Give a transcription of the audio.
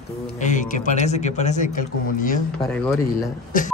Ey, ¿qué parece? ¿Qué parece? Calcomanía. Para gorila.